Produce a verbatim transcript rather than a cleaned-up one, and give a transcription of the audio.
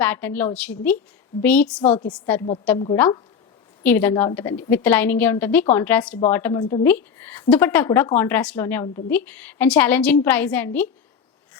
ప్యాటర్న్లో వచ్చింది. Beads work ఇస్తారు మొత్తం కూడా. ఈ విధంగా ఉంటుందండి. విత్ లైనింగే ఉంటుంది, కాంట్రాస్ట్ బాటమ్ ఉంటుంది, దుపట్టా కూడా కాంట్రాస్ట్లోనే ఉంటుంది. And challenging price అండి.